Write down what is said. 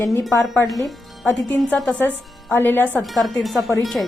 यांनी पार पाडली. अतिथींचा तसेच आलेल्या सत्कारतींचा परिचय.